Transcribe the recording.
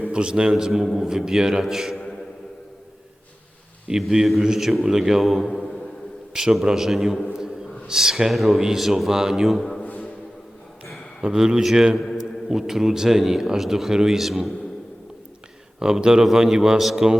Poznając, mógł wybierać i by jego życie ulegało przeobrażeniu, zheroizowaniu, aby ludzie utrudzeni aż do heroizmu, obdarowani łaską.